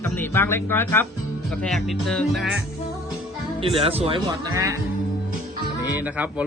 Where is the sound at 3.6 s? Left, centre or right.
Centre.